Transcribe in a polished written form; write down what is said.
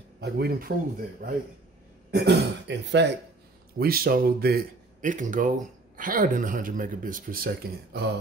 Like, we didn't prove that, right? In fact, we showed that it can go higher than 100 megabits per second.